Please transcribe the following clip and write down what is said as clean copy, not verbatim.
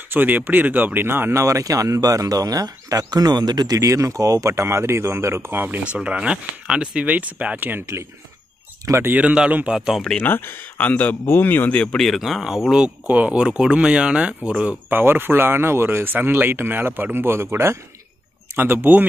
So இது எப்படி இருக்குது அப்படின்னா, அன்ன வரைக்கும் அன்பாக இருந்தவங்க டக்குன்னு வந்துட்டு திடீர்னு கோவப்பட்ட மாதிரி இது வந்து இருக்கும் அப்படின்னு சொல்கிறாங்க. And she waits patiently. But இருந்தாலும் பார்த்தோம் அப்படின்னா அந்த பூமி வந்து எப்படி இருக்கும், அவ்வளோ ஒரு கொடுமையான ஒரு பவர்ஃபுல்லான ஒரு சன்லைட் மேலே படும்போது கூட அந்த பூமி.